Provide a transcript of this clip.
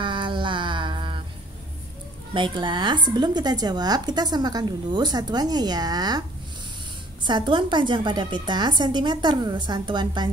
Baiklah, sebelum kita jawab, kita samakan dulu satuannya ya. Satuan panjang pada peta sentimeter, satuan